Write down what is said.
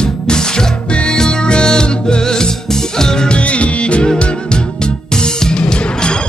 You're trapping around us, hurry.